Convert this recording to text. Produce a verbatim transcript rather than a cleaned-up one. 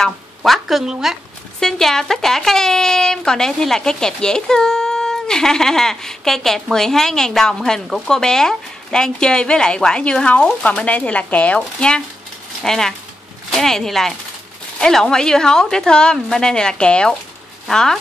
Đồng, quá cưng luôn á. Xin chào tất cả các em. Còn đây thì là cây kẹp dễ thương. Cây kẹp mười hai ngàn đồng, hình của cô bé đang chơi với lại quả dưa hấu. Còn bên đây thì là kẹo nha. Đây nè, cái này thì là ấy lộn, phải dưa hấu, trái thơm. Bên đây thì là kẹo. Đó.